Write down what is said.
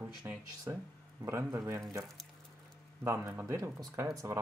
Наручные часы бренда Wenger. Данная модель выпускается в